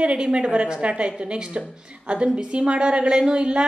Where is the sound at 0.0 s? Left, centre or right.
Right.